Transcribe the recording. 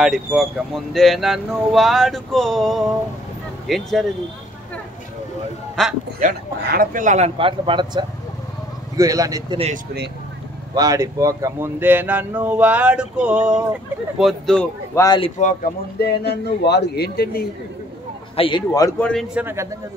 వాడిపోక ముందే నన్ను వాడుకో. ఏంటి సార్ ఇది? ఏమన్నా ఆడపిల్ల అలాంటి పాటలు పాడచ్చా? ఇగో ఇలా నెత్తిన వేసుకుని వాడిపోక ముందే నన్ను వాడుకో, పొద్దు వాలిపోక ముందే నన్ను వాడు. ఏంటండి ఏంటి వాడుకోవడం ఏంటి సార్? నాకు అర్థం కాదు.